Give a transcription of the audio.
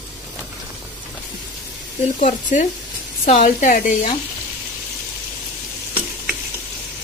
ഇതിൽ കുറച്ച് salt add ചെയ്യാം.